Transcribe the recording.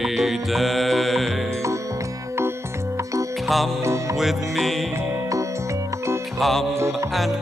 Day. Come with me, come and